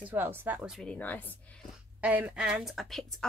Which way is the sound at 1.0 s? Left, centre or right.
Left.